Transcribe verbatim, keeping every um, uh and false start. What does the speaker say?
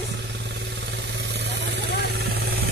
(no speech)